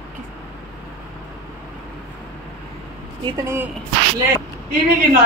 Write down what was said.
इतनी ले, टीवी की ना।